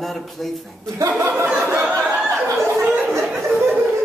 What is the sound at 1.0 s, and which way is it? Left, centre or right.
Speech, right.